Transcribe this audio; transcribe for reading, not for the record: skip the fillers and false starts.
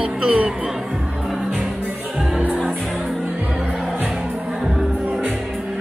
Fantôme.